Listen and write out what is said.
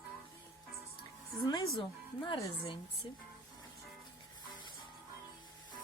Знизу на резинці.